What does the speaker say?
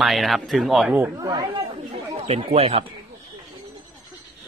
ไมนะครับ ถึงออกลูก เป็นกล้วยครับ